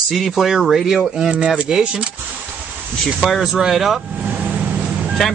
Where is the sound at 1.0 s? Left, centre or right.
Centre.